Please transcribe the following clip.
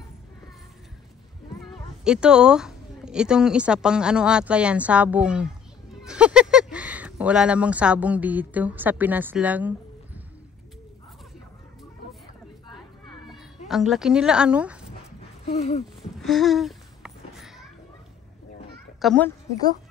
Ito oh. Itong isa pang ano ata yan, sabong. Wala namang sabong dito. Sa Pinas lang. Ang laki nila ano. Come on, we go.